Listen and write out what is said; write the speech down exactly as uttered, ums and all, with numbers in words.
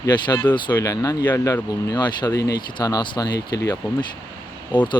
Yaşadığı söylenen yerler bulunuyor. Aşağıda yine iki tane aslan heykeli yapılmış. Ortada.